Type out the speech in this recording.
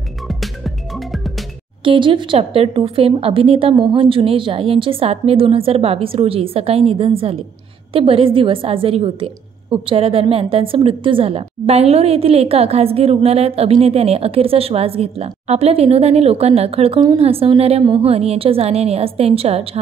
KGF chapter 2 fame अभिनेता मोहन जुनेजा यांचे 7 मे 2022 रोजी सकाळी निधन झाले. ते बरेच दिवस आजारी होते. उपचारादरम्यान त्यांचा मृत्यू झाला. बँगलोर येथील एका खासगी रुग्णालयात अभिनेत्याने अखेरचा श्वास घेतला. आपल्या विनोदाने लोकांना खळखळून हसवणाऱ्या मोहन यांच्या जाण्याने आज त्यांच्या.